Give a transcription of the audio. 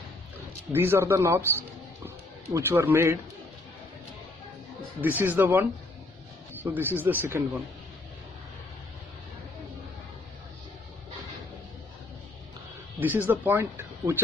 These are the knobs which were made. This is the one. So this is the second one. This is the point which